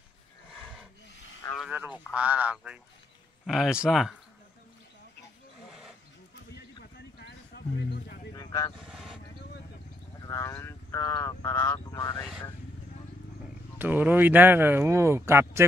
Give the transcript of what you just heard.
अब इधर बुखार आ गई। ऐसा। इनका राउंड तो कराओ तुम्हारे इधर। तोरो इधर वो कापचे।